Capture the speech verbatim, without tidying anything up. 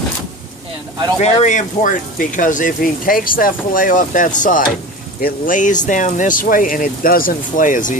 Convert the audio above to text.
And I don't Very like important, because if he takes that fillet off that side, it lays down this way and it doesn't flay as easily.